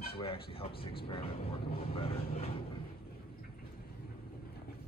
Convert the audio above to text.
Away actually helps the experiment work a little better.